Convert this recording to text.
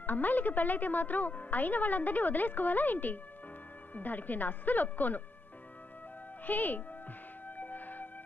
అమ్మాయిలకి పెళ్ళైతే మాత్రం అయిన వాళ్ళందరినీ వదిలేసుకోవాలా ఏంటి? దానికి నేను అస్సలు ఒప్పుకోను. హే.